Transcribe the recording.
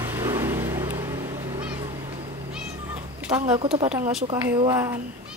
Tetanggaku tuh pada nggak suka hewan.